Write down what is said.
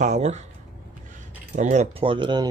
Power. I'm going to plug it in.